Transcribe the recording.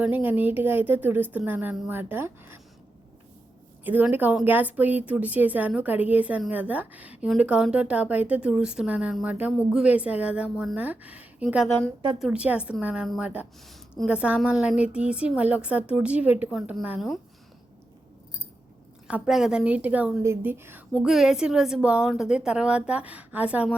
ఇంకా నీట్గా అయితే తుడుస్తున్నాను అనమాట. ఇదిగోండి గ్యాస్ పొయ్యి తుడిచేసాను, కడిగేసాను కదా. ఇదిగోండి కౌంటర్ టాప్ అయితే తుడుస్తున్నాను అనమాట. ముగ్గు వేసా కదా మొన్న, ఇంకా అదంతా తుడిచేస్తున్నాను అనమాట. ఇంకా సామాన్లన్నీ తీసి మళ్ళీ ఒకసారి తుడిచి పెట్టుకుంటున్నాను. అప్పుడే కదా నీట్గా ఉండిద్ది. ముగ్గు వేసిన రోజు బాగుంటుంది, తర్వాత ఆ సామాన్.